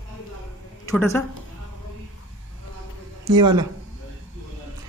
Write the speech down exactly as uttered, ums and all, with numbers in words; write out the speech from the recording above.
छोटा सा ये वाला।